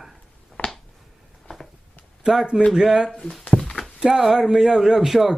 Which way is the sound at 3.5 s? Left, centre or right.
Centre.